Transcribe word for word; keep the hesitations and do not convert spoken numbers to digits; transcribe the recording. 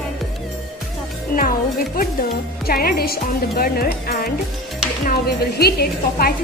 Now we put the china dish on the burner and now we will heat it for five.